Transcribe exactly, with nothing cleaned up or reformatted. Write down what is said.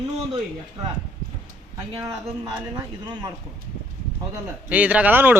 ಇನ್ನೂ ಒಂದು ಎಕ್ಸ್ಟ್ರಾ ಹಂಗೇನಾರ ಅದೊಂದು ಮಾಲಿನ ಇದನ್ನೊಂದು ಮಾಡ್ಕೊ, ಹೌದಲ್ಲ? ಏ, ಇದ್ರಾಗ ಅದ ನೋಡು.